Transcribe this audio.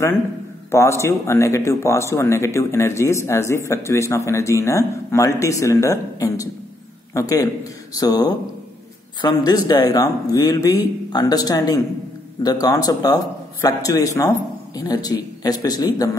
Different positive and negative, positive and negative energies as the fluctuation of energy in a multicylinder engine. Okay, so from this diagram we will be understanding the concept of fluctuation of energy, especially the